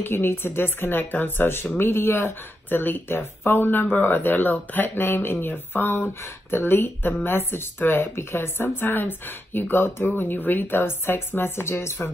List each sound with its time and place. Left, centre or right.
0.0 s speech: left